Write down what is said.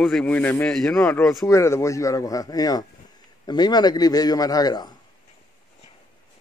စိတ်မွေးနေမင်းအရင်တော့တော်ဆိုးရတဲ့သဘောရှိပါတော့ကွာ။ဟင်းမိမနဲ့ကလေးဘယ်ရွယ်မှာထားကြတာ။